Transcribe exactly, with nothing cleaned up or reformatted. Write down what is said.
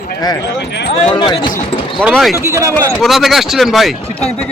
হ্যাঁ, বড় ভাই, বড় ভাই, কোথা থেকে আসছিলেন ভাই?